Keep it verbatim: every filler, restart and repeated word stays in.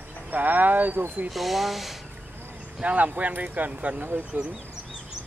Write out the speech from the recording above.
Cá rô phi to đang làm quen với cần, cần nó hơi cứng.